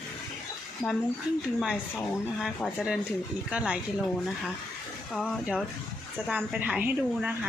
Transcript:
บ่ายโมงครึ่งถึงบ่าย 2นะคะ กว่าจะเดินถึงอีกก็หลายกิโลนะคะ ก็เดี๋ยวจะตามไปถ่ายให้ดูนะคะ